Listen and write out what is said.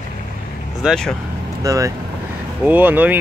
Сдачу? Давай. О, новенький.